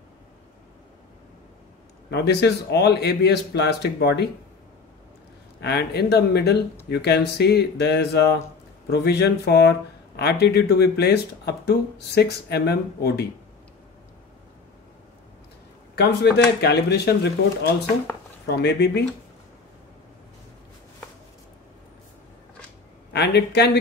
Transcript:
Now this is all ABS plastic body, and in the middle you can see there is a provision for RTD to be placed up to 6 mm OD. Comes with a calibration report also from ABB, and it can be